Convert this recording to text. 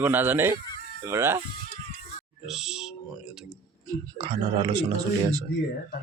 নাজানে পৰা। আমাৰ ইয়াতে খানাৰ আলোচনা চলি আছে।